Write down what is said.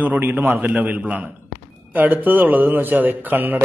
ഓടിയിട്ട് മാർക്കറ്റിൽ അവൈലബിൾ ആണ്. അടുത്തതുള്ളതെന്ന് വെച്ചാൽ അത് കണ്ണട.